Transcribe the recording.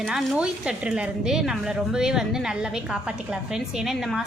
நோய் தொற்றுலேருந்து நம்மளை ரொம்பவே வந்து நல்லாவே காப்பாற்றிக்கலாம் ஃப்ரெண்ட்ஸ். ஏன்னா இந்த மாதம்.